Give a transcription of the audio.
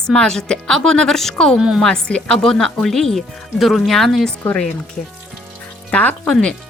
Смажити або на вершковому маслі, або на олії до рум'яної скоринки. Так вони